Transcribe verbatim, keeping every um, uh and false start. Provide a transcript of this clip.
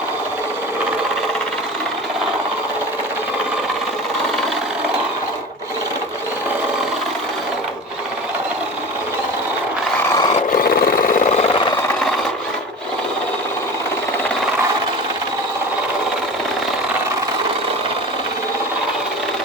(no speech)